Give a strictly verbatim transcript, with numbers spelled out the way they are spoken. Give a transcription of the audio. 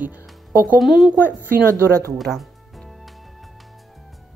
o comunque fino a doratura.